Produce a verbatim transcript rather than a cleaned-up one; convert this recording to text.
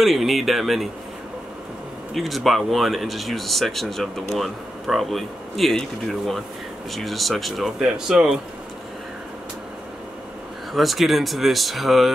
Don't even need that many. You could just buy one and just use the sections of the one, probably. Yeah, you could do the one. Just use the sections off that. So let's get into this. Uh,